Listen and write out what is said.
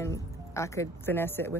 I could finesse it with.